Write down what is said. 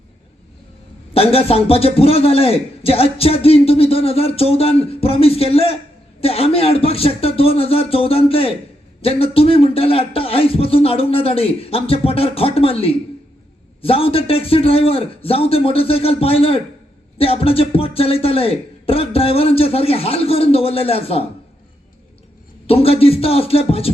तांकां सांगपाचें पुरो जालें. जे अच्छे दिन तुमी 2014न प्रॉमीस केल्ले ते आमी हाडपाक शकता. 2014तले जेन्ना तुमी म्हणटाले हाडटा, आयज पासून हाडूंक ना तांणी. आमच्या पोटार खोट मारली. जावं ते टॅक्सी ड्रायव्हर, जावं ते मोटरसायकल पायलट, ते आपणाचे पोट चलयताले. ट्रक ड्रायव्हरांचे सारके हाल करून दवरलेले आसा. तुमकां दिसता असले भाजपा.